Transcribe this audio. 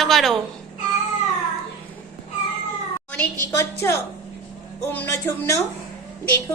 করো। মনে কি করছো? উমনো ঝুমনো দেখো।